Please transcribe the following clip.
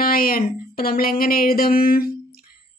9. അപ്പം നമ്മൾ എങ്ങനെ എഴുതും?